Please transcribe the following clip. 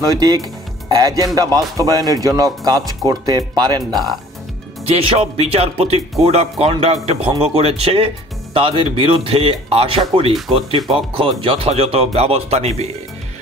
রাজনৈতিক এজেন্ডা বাস্তবায়নের জন্য কাজ করতে পারেন না। যেসব বিচারপতি code of conduct ভঙ্গ করেছে তাদের বিরুদ্ধে আশা করি কর্তৃপক্ষ যথাযথ ব্যবস্থা নেবে।